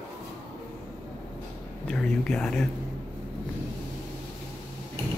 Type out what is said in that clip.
There you got it.